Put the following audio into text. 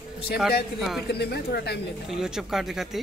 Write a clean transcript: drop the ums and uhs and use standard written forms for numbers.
Same type repeat करने में थोड़ा टाइम लेता है। तो यूट्यूब कार्ड दिखाते।